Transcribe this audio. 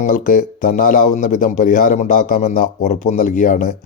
തന്നാലാവുന്ന വിധം പരിഹാരമുണ്ടാക്കാമെന്ന ഉറപ്പും നൽകിയാണ്.